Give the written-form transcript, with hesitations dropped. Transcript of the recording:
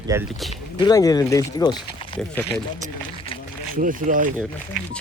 Geldik. Buradan gelelim, değişiklik olsun. Yok, şakaydı. Şura şura hayır. Yok.